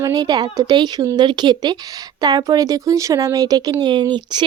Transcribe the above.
মানে এটা এতটাই সুন্দর খেতে। তারপরে দেখুন সোনামা এটাকে নেড়ে নিচ্ছে।